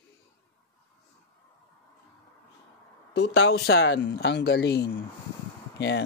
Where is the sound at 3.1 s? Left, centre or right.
Left.